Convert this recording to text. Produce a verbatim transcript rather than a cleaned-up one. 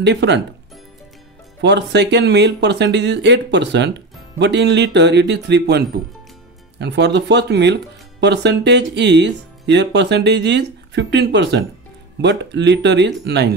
Different. For second milk percentage is eight percent, but in liter it is three point two. And for the first milk percentage is, here percentage is fifteen percent, but liter is nine.